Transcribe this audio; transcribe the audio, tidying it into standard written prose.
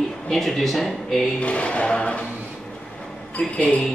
Introducing a 3K.